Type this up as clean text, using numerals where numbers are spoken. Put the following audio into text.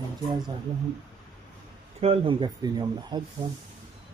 اجازة لهم، كلهم مقفلين يوم الأحد.